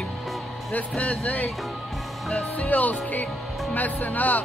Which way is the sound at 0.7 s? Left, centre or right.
Left.